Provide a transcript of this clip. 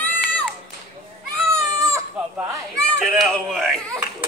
Bye-bye. Get out of the way.